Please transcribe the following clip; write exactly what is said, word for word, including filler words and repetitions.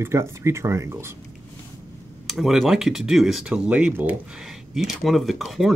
We've got three triangles. And what I'd like you to do is to label each one of the corners.